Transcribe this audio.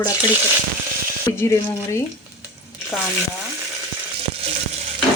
थोडा कढीपत्ता, जिरे, मोहरी, कांदा.